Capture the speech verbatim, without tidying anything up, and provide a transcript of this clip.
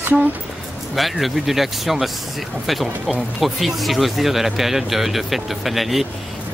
Ben, le but de l'action, ben, c'est, en fait, on, on profite, si j'ose dire, de la période de, de fête de fin d'année.